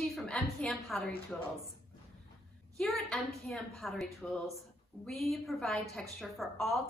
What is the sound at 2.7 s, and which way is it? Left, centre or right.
A woman's voice, centre.